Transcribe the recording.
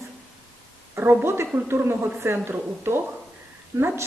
Роботи культурного центру УТОГ на.